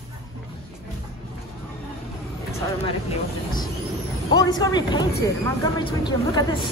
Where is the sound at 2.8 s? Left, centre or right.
Centre.